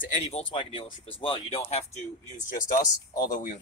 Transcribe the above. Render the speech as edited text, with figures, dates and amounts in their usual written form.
To any Volkswagen dealership as well. You don't have to use just us, although we would